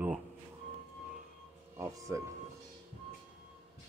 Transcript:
Offset.